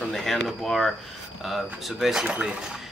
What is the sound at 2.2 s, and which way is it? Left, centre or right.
Speech, right.